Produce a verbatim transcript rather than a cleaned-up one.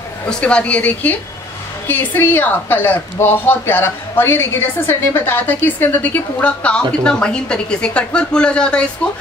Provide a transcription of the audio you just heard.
उसके बाद ये देखिए केसरिया कलर, बहुत प्यारा। और ये देखिए जैसे सर ने बताया था कि इसके अंदर देखिए पूरा काम कितना महीन तरीके से, कटवर्क बोला जाता है इसको।